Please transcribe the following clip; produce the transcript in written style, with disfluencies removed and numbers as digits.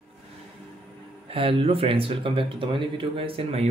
Hello friends, welcome back to the my video guys in my.